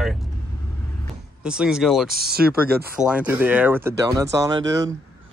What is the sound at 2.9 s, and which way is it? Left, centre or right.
Speech, centre.